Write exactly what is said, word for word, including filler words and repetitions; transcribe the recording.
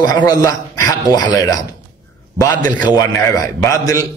Waxaan u hadlaa xaq wax la yidhaahdo, baadilka waa necebahay baadil.